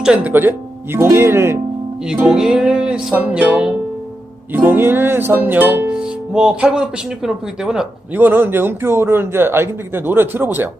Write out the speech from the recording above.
숫자 있는 데까지 201, 201, 30, 201, 30. 뭐 8분 음표, 16분 음표이기 때문에 이거는 이제 음표를 이제 알기 힘들기 때문에 노래 들어보세요.